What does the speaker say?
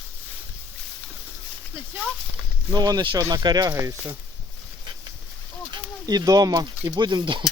Це все? Ну, вон еще одна коряга, и все. О, помоги. И дома. И будем дома.